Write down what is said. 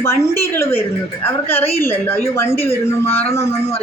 വണ്ടികൾ വരുന്നത് അവർക്കറിയില്ലല്ലോ. അയ്യോ വണ്ടി വരുന്നു മാറണമെന്നൊന്നും.